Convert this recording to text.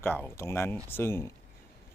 ก่าตรงนั้นซึ่ง